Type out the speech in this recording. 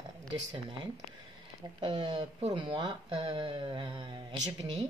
2 semaines. Pour moi عجبني.